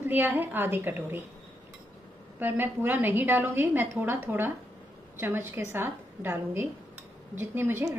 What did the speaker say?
लिया है आधी कटोरी, पर मैं पूरा नहीं डालूंगी, मैं थोड़ा थोड़ा चम्मच के साथ डालूंगी जितनी मुझे।